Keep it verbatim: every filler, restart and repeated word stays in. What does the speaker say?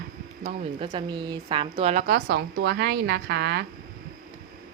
น้องหวิงก็จะมี สาม ตัวแล้วก็ สอง ตัวให้นะคะ